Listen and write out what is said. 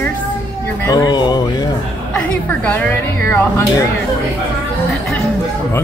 Your manners. Oh, yeah. You forgot already? You're all hungry. Yeah. I'm